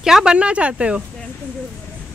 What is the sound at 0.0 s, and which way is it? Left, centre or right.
Speech, centre.